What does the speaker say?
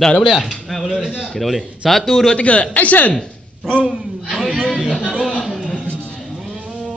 Dah boleh lah? Ha, boleh. Okay, dah boleh. 1, 2, 3, action! Brum, brum, brum.